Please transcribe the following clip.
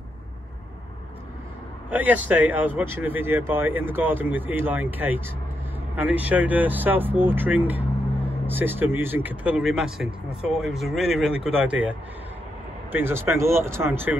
Yesterday I was watching a video by In the Garden with Eli and Kate, and it showed a self-watering system using capillary matting. I thought it was a really, really good idea, because I spend a lot of time to